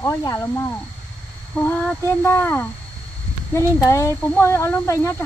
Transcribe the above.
Ôi dạ lắm mà. Wow, tiền ta. Gia đình tới cũng mua ở luôn bây nhá.